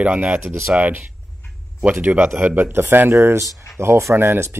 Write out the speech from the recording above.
On that to decide what to do about the hood, but the fenders, the whole front end is